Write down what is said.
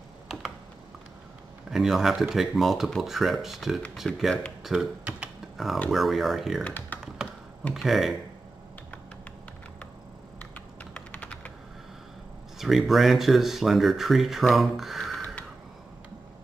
And you'll have to take multiple trips to get to where we are here. Okay. 3 branches, slender tree trunk.